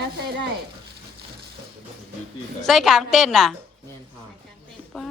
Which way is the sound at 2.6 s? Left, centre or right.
Centre.